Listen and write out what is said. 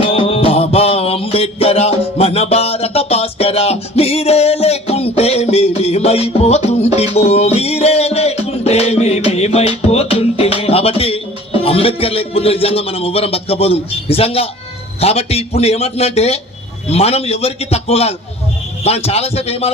బాబా అంబేద్కర మన భారత భాస్కర, మీరే లేకుంటే మేమేమైపోతుంటిమో, మీరే లేకుంటే మేమేమైపోతుంటిమో. కాబట్టి అంబేద్కర్ లేకుంటే నిజంగా మనం ఎవ్వరం బతకపోదు నిజంగా. కాబట్టి ఇప్పుడు నేను ఏమంటున్నా అంటే మనం ఎవరికి తక్కువ కాదు. మనం చాలాసేపు ఏం